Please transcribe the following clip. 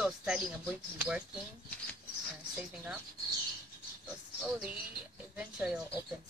Of studying, I'm going to be working, saving up. So slowly, eventually I'll open.